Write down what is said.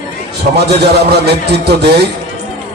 সমাজে যারা আমরা নেতৃত্ব দেই।